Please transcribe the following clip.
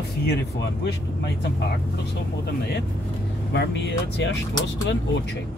4 fahren. Wurscht, ob wir jetzt einen Parkplatz haben oder nicht, weil wir ja zuerst was tun, anchecken.